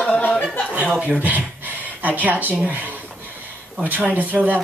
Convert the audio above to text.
I hope you're better at catching or trying to throw that.